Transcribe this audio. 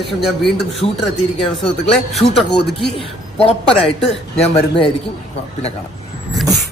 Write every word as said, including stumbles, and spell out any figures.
ശേഷം ഞാൻ വീണ്ടും ഷൂട്ടർ എത്തിയിരിക്കുകയാണ് സുഹൃത്തുക്കളെ. ഷൂട്ടൊക്കെ ഒതുക്കി പൊളപ്പനായിട്ട് ഞാൻ വരുന്നതായിരിക്കും. പിന്നെ കാണാം.